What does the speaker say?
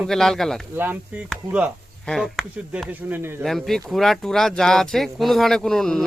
লাল colour. Lumpy খুরা সব কিছু দেখে শুনে নিয়ে যাবে। ল্যাম্পি খুরা টুরা যা আছে, কোনো ধরনের কোনো।